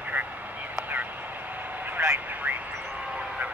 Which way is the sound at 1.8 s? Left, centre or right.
Right.